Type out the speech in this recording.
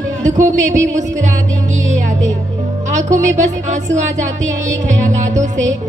दुखों में भी मुस्कुरा देंगी ये यादें। आंखों में बस आंसू आ जाते हैं ये ख्यालातों से।